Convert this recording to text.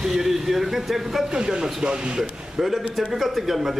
Yeri diyerekten tebligat göndermesi lazımdı. Böyle bir tebligat da gelmedi.